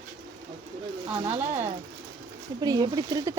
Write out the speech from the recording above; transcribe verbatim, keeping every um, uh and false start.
அதனால் எப்படி எப்படி திருட்டு.